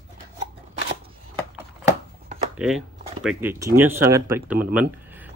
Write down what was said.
Oke, packagingnya sangat baik teman-teman.